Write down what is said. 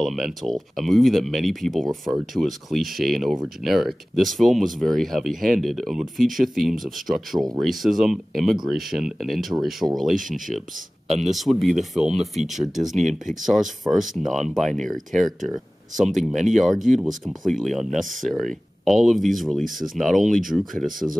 Elemental, a movie that many people referred to as cliche and overgeneric. This film was very heavy-handed and would feature themes of structural racism, immigration, and interracial relationships. And this would be the film to feature Disney and Pixar's first non-binary character, something many argued was completely unnecessary. All of these releases not only drew criticism,